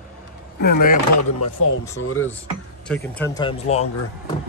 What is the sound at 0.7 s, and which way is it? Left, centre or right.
Speech, left.